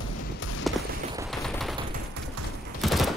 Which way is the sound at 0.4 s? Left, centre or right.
Left.